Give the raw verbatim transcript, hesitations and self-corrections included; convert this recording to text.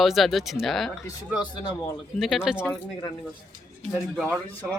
Blouse అది వచ్చిందా? Tissue వస్తుంది నా మోడల్. ఎందుకు అట్లా? మోడల్కి మీకు రన్నింగ్ వస్తుంది. మరి బార్డర్.